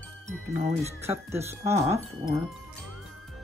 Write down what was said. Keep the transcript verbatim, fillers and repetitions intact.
You can always cut this off or